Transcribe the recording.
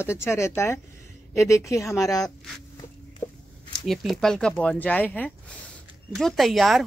अच्छा रहता है। ये देखिए हमारा ये पीपल का बोनसाई है जो तैयार।